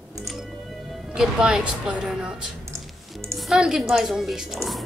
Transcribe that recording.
Goodbye, Explodonut. And goodbye, zombies.